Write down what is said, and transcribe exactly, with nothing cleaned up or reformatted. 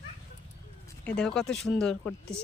এই দেখো কত সুন্দর করতেছে।